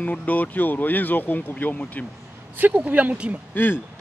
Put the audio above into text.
Nudde otya olwo oyinza okunkubya omutima. Sikukubya mutima.